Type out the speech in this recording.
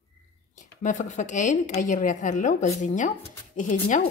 መፈቅፈቂያዬን ቀይሬያታለሁ በዚህኛው። ይሄኛው።